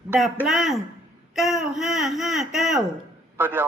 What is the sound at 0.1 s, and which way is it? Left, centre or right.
A man's voice, centre.